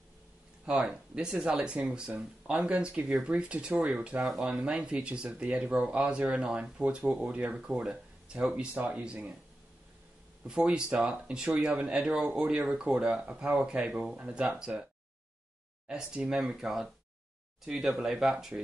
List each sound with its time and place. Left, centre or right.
0.7 s speech: centre
10.4 s speech: centre
15.9 s speech: centre